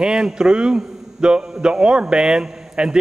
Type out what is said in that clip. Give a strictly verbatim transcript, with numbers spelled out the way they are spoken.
Hand through the, the armband and